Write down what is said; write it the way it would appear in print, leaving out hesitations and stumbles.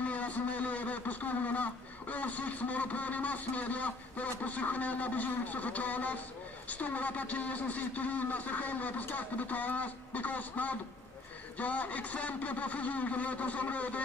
Sina elever på skolorna, åsiktsmonopol i massmedia där oppositionella beljugs och förtalas, stora partier som sitter och gynnar sig själva på skattebetalarnas bekostnad. Ja, exempel på förljugenheten som råder.